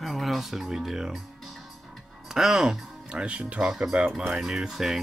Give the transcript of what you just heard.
Oh, what else did we do? Oh, I should talk about my new thing.